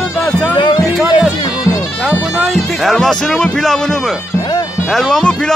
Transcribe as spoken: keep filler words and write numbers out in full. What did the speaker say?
Ben sana intikal ettim bunu. Ben buna intikal Helvasını mı pilavını mı? He? Helva mı pilav?